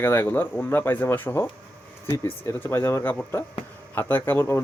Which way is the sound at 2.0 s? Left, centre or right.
Left.